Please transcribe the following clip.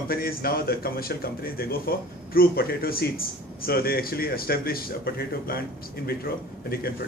Companies now, the commercial companies, they go for true potato seeds. So they actually establish a potato plant in vitro and they can produce.